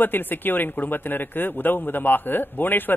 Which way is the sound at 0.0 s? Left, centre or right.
Left.